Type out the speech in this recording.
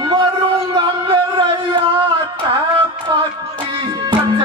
मरूंगा मेरे याद है पक्की।